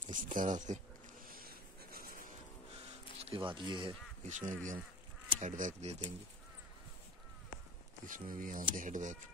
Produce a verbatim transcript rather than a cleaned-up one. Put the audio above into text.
इस तरह से। उसके बाद ये है, इसमें भी हम हेड बैक दे देंगे, इसमें भी यहाँ से हेड बैक।